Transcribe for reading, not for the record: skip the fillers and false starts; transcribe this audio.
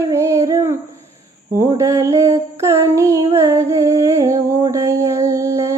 வெறும் உடலுக்கணிவது உடையல்ல.